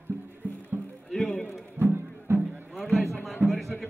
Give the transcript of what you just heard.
यो उहाँहरूलाई सम्मान गरिसके।